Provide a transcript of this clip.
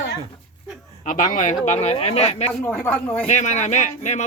เอาบังหน่อยบังหน่อยไอ้แม่แม่ บังหน่อยบังหน่อย แม่มาหน่อยแม่แม่มา